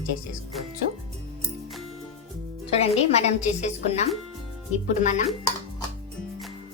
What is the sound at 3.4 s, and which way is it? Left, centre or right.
Speech, left.